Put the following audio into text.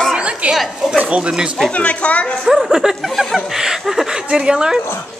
Look it. Folded newspaper. Open my car. Do it again, Lauren.